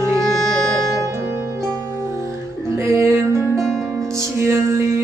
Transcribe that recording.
Đêm chia ly.